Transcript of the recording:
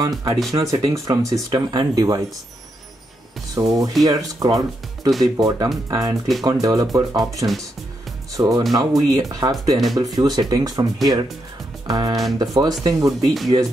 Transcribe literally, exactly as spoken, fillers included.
On additional settings from system and device. So here scroll to the bottom and click on developer options. So now we have to enable few settings from here, and the first thing would be U S B.